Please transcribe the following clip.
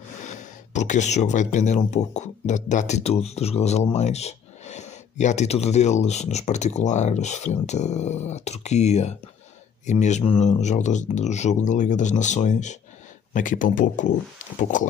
Porque este jogo vai depender um pouco da atitude dos jogadores alemães e a atitude deles nos particulares frente à Turquia e mesmo no jogo da Liga das Nações, uma equipa um pouco.